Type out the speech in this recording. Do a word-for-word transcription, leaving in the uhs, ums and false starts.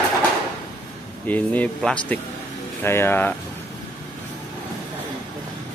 Ini plastik kayak.